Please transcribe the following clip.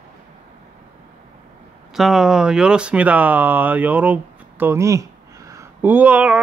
자, 열었습니다. 열었더니 우와!